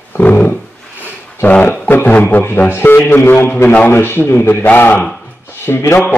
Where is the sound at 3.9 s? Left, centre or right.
Left.